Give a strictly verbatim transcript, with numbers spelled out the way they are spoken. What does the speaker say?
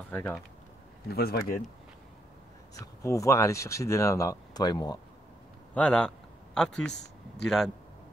Regarde, une Volkswagen. C'est pour pouvoir aller chercher des nanas, toi et moi. Voilà, à plus, Dylan.